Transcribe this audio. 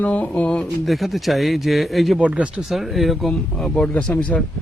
দেখাতে চাই যে এই যে বটগাছটা স্যার, এরকম বটগাছ আমি স্যার।